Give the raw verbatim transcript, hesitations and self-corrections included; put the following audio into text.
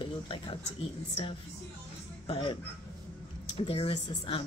Food, like out to eat and stuff. But there was this um.